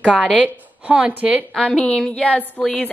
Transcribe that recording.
Got it. Haunt it. I mean, yes, please.